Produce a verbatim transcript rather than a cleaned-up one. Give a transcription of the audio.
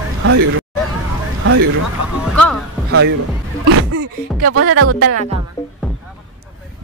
Jairo. Jairo. ¿Cómo? Jairo. ¿Qué pose te gusta en la cama?